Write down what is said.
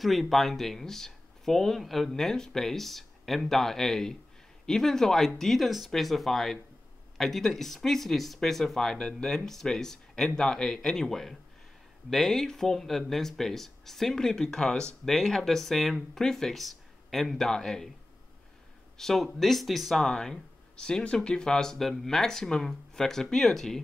Three bindings form a namespace m.a, even though I didn't explicitly specify the namespace m.a anywhere. They form a namespace simply because they have the same prefix m.a. So this design seems to give us the maximum flexibility.